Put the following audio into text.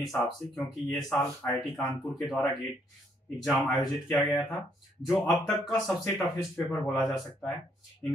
हिसाब से, क्योंकि ये साल आईआईटी कानपुर के द्वारा गेट एग्जाम आयोजित किया गया था, जो अब तक का सबसे टफेस्ट पेपर बोला जा सकता है।